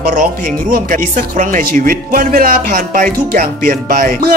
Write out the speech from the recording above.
มาร้องเพลงร่วมกันอีกสักครั้งในชีวิต วันเวลาผ่านไปทุกอย่างเปลี่ยนไปเมื่อ